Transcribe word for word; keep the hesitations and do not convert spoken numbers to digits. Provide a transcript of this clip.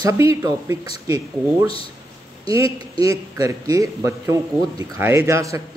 सभी टॉपिक्स के कोर्स एक एक करके बच्चों को दिखाए जा सकते।